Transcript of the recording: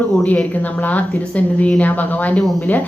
കൂടിയായിരിക്കും നമ്മൾ ആ തിരുസന്നിധിയിൽ ആ ഭഗവാന്റെ മുമ്പിൽ.